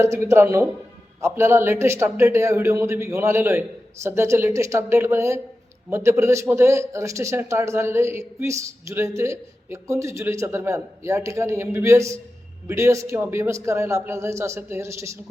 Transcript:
विद्यार्थी मित्रांनो, आपल्याला लेटेस्ट अपडेट या व्हिडिओमध्ये मी घेऊन आलेलो आहे. सध्याच्या लेटेस्ट अपडेटमध्ये मध्य प्रदेशमध्ये रजिस्ट्रेशन स्टार्ट झालेले 21 जुलै ते 29 जुलैच्या दरम्यान. या ठिकाणी MBBS, BDS किंवा BMS करायला आपल्याला जायचं असेल तर हे रजिस्ट्रेशन.